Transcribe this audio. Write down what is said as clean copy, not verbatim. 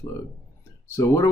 Load. So what do